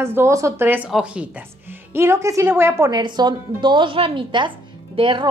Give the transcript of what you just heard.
Dos o tres hojitas. Y lo que sí le voy a poner son dos ramitas de